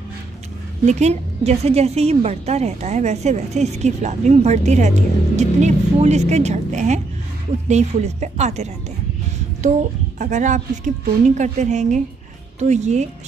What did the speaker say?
लेकिन जैसे जैसे ये बढ़ता रहता है वैसे वैसे इसकी फ्लावरिंग बढ़ती रहती है। जितने फूल इसके झड़ते हैं उतने ही फूल इस पर आते रहते हैं। तो अगर आप इसकी प्रूनिंग करते रहेंगे तो ये